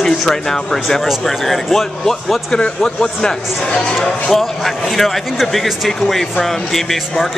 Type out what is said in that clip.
Huge right now, for example. Foursquare is a great example. What's next? Well, I think the biggest takeaway from game-based marketing.